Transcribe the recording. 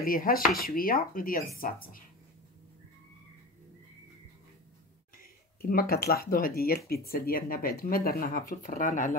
عليها شي شوية ديال الزعتر. كما كتلاحظوا هذه هي البيتزا ديالنا بعد ما درناها في الفران على.